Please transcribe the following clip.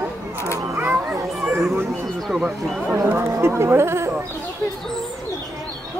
Just go back to.